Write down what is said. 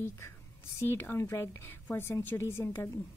Seed unwrecked for centuries in the